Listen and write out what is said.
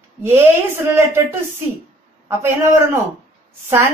A is related to C. அப்ப என்ன வரணும்? Son.